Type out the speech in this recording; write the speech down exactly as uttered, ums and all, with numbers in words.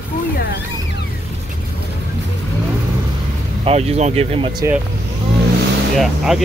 Kuya. Oh, you gonna give him a tip? Yeah, I'll give.